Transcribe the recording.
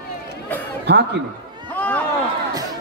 हाँ कि नहीं?